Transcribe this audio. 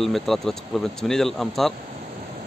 المترات ولا تقريبا 8 ديال الامتار.